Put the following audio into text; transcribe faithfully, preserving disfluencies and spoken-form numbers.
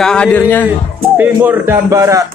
Hadirnya timur dan barat.